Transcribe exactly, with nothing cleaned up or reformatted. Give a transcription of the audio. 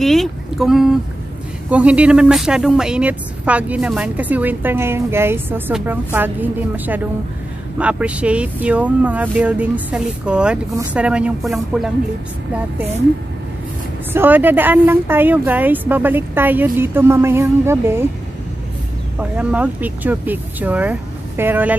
Kung kung hindi naman masyadong mainit, foggy naman kasi winter ngayon, guys. So sobrang foggy, hindi masyadong ma-appreciate yung mga buildings sa likod. Kumusta naman yung pulang-pulang lips natin? So dadaan lang tayo, guys. Babalik tayo dito mamayang gabi para mag picture picture. Pero